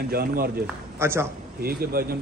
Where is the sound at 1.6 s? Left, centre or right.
Right.